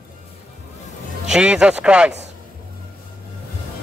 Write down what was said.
Jesus Christ.